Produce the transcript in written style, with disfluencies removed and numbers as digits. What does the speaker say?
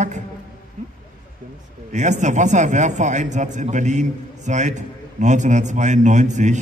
Der erste Wasserwerfereinsatz in Berlin seit 1992.